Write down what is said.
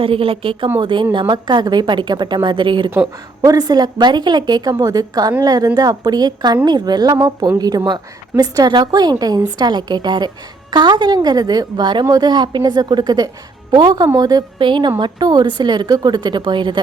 வரிகளை கேட்கும் போது நமக்காகவே படிக்கப்பட்ட மாதிரி இருக்கும். ஒரு சில வரிகளை கேட்கும் போது கண்ணில் இருந்து அப்படியே கண்ணீர் வெள்ளமாக பொங்கிடுமா. மிஸ்டர் ரகு என்கிட்ட இன்ஸ்டால கேட்டார், காதலுங்கிறது வரும்போது ஹாப்பினஸை கொடுக்குது, போகும்போது பெயினை மட்டும் ஒரு சிலருக்கு கொடுத்துட்டு போயிடுது.